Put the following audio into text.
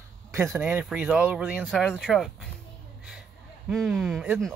Pissing antifreeze all over the inside of the truck. Isn't